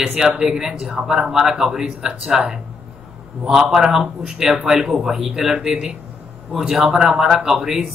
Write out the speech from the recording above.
जैसे आप देख रहे हैं, जहां पर हमारा कवरेज अच्छा है वहां पर हम उस टैब फाइल को वही कलर दे दें, और जहां पर हमारा कवरेज